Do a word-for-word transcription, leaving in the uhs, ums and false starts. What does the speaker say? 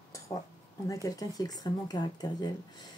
trois. On a quelqu'un qui est extrêmement caractériel.